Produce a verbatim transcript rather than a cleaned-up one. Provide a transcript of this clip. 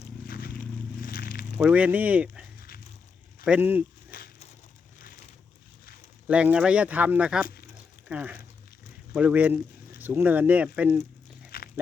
บริเวณนี้ เป็น แหล่งอารยธรรมนะครับ อ่า บริเวณสูงเนินเนี่ยเป็น